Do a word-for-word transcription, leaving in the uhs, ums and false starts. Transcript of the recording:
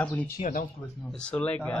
Bonitinho, dá um close não. Eu sou legal.